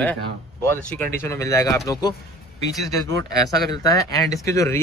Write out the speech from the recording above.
है, बहुत अच्छी कंडीशन में मिल जाएगा आप लोगों को। पीछे डैशबोर्ड ऐसा का मिलता है। एंड इसके जो